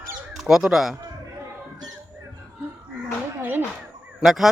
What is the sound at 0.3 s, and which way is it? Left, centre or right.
Speech, centre.